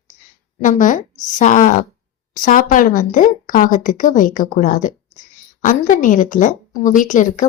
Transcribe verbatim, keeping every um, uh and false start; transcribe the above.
நம்ம சா சாப்பாடு வந்து காகத்துக்கு வைக்கக்கூடாது. அந்த நேரத்தில் உங்கள் வீட்டில் இருக்க.